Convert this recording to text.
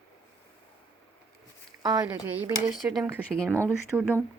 A ile C'yi birleştirdim. Köşegenimi oluşturdum.